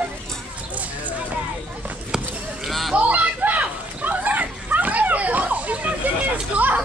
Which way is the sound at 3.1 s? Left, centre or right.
Right.